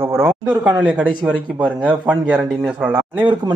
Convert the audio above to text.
போறோம். இந்த ஒரு காணொலியை கடைசி வரைக்கும் பாருங்க, ஃபன் கேரண்டின்னு சொல்லலாம். அனைவருக்கும்.